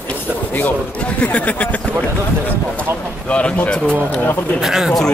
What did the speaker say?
I går. Du har arrangert. Tro.